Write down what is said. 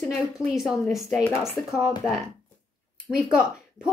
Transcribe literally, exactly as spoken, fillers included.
To know, please, on this day? That's the card there. We've got